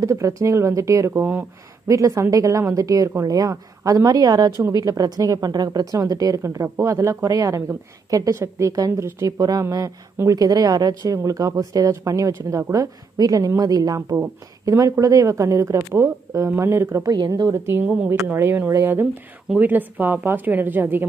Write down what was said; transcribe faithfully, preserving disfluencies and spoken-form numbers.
அடுத்து பிரச்சனைகள் வந்துகிட்டே இருக்கும், வீட்டில் சண்டைகள்லாம் வந்துகிட்டே இருக்கும் இல்லையா? அது மாதிரி யாராச்சும் உங்கள் வீட்டில் பிரச்சனைகள் பண்ணுறாங்க, பிரச்சனை வந்துகிட்டே இருக்குன்றப்போ அதெல்லாம் குறைய ஆரம்பிக்கும். கெட்ட சக்தி, கண் திருஷ்டி, பொறாமை, உங்களுக்கு எதிராக யாராச்சும் உங்களுக்கு ஆப்போசிட் ஏதாச்சும் பண்ணி வச்சுருந்தா கூட வீட்டில் நிம்மதி இல்லாமல் போகும். இது மாதிரி குலதெய்வ கண் இருக்கிறப்போ, மண் இருக்கிறப்போ எந்த ஒரு தீங்கும் உங்கள் வீட்டில் நுழையவே நுழையாது. உங்கள் வீட்டில் பாசிட்டிவ் எனர்ஜி அதிகம்.